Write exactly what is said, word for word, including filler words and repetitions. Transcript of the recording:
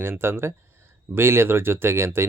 ಅಂತಂದರೆ ಬೇಲಿ ಅದರ ಜೊತೆಗೆ ಅಂತ.